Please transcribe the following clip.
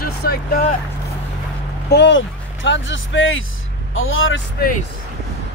Just like that. Boom! Tons of space. A lot of space.